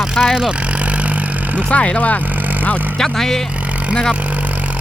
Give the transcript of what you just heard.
ทายรถ ลูกไส้แล้วว่าเอาจัดให้นะครับ